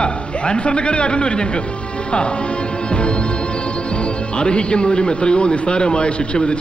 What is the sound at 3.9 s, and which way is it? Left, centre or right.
Speech, left.